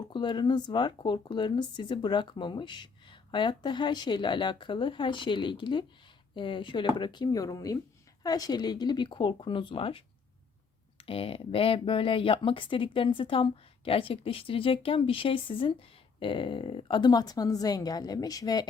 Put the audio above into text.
Korkularınız var. Korkularınız sizi bırakmamış. Hayatta her şeyle alakalı, her şeyle ilgili şöyle bırakayım, yorumlayayım. Her şeyle ilgili bir korkunuz var. Ve böyle yapmak istediklerinizi tam gerçekleştirecekken bir şey sizin adım atmanızı engellemiş ve